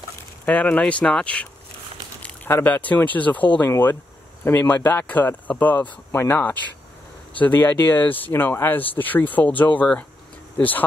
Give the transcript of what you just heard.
I had a nice notch, had about 2 inches of holding wood. I made my back cut above my notch. So the idea is, you know, as the tree folds over, this